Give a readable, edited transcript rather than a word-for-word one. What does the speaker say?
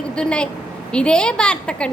జరుగుతున్నాయి. ఇదే భారత.